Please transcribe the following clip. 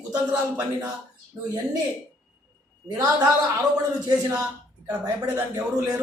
కుతంత్రాలు పన్నినా, నువ్వు ఎన్ని నిరాధార ఆరోపణలు చేసినా ఇక్కడ భయపడేదానికి ఎవరూ లేరు.